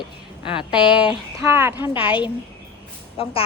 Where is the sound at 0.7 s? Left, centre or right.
Centre.